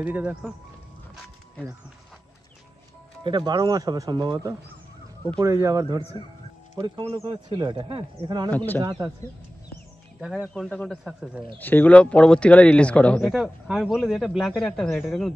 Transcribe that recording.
এদিকে দেখো, এই দেখো, এটা 12 মাস হবে সম্ভবত। উপরে যে আবার ধরছে, পরীক্ষামূলকভাবে ছিল এটা। হ্যাঁ, এখানে অনেকগুলো জাত আছে, দেখা যাক কোনটা কোনটা সাকসেস হয়ে যাচ্ছে, সেগুলো পরবর্তীকালে রিলিজ করা হবে। এটা আমি বলে দিই, এটা ব্ল্যাকের একটা ভ্যারাইটি, এটা কিন্তু।